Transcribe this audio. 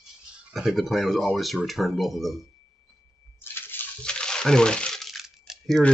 I think the plan was always to return both of them. Anyway, here it